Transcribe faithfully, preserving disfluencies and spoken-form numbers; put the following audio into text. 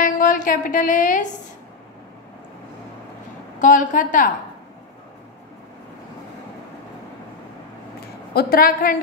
Bengal capital is Kolkata. Uttarakhand.